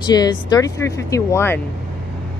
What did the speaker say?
Which is 33.51.